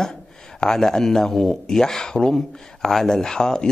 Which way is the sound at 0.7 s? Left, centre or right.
Centre.